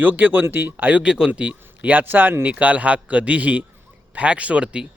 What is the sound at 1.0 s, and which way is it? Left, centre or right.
Speech, centre.